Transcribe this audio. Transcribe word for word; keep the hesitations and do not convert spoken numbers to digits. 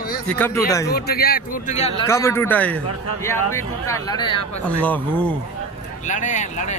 ये कब टूटा है? टूट गया, टूट गया। कब टूटा है ये? अभी टूटा, लड़े यहाँ पर। अल्लाह, लड़े हैं, लड़े।